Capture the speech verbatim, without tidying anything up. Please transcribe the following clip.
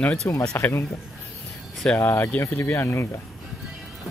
No he hecho un masaje nunca. O sea, aquí en Filipinas nunca.